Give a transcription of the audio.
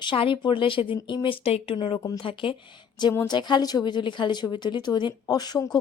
শাড়ি পরলে সেদিন ইমেজটা একটু অন্যরকম থাকে, যে মন চায় খালি ছবি তুলি, খালি ছবি তুলি। তো ওই দিন অসংখ্য।